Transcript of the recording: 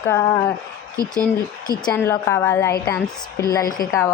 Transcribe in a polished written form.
Kitchen లో కావాలి items పిల్లలకి.